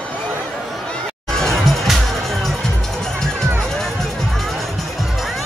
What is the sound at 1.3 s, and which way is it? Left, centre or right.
Music, centre.